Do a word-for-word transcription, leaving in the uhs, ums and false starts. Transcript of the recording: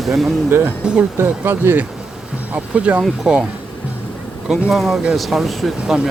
되는데 죽을 때까지 아프지 않고 건강하게 살 수 있다면.